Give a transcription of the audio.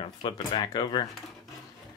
Gonna flip it back over.